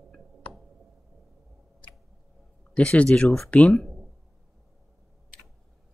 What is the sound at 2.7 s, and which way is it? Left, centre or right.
Speech, centre.